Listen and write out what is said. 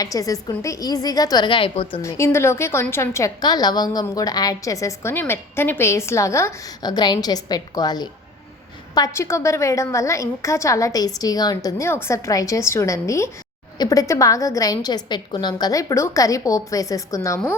Add చేసేసుకుంటే ఈజీగా త్వరగా అయిపోతుంది. ఇందులోకి కొంచెం చెక్క, లవంగం కూడా యాడ్ చేసేసుకొని మెత్తని పేస్ట్ లాగా గ్రైండ్ చేసి పెట్టుకోవాలి. పచ్చి కొబ్బరి వేయడం వల్ల ఇంకా చాలా టేస్టీగా ఉంటుంది. ఒకసారి ట్రై చేసి చూడండి. ఇప్పుడైతే బాగా గ్రైండ్ చేసి పెట్టుకున్నాం కదా, ఇప్పుడు కర్రీ పోపు వేసేసుకుందాము.